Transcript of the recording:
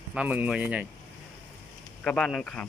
มาเบิ่งหน่วยใหญ่ๆ กับบ้านข้างๆ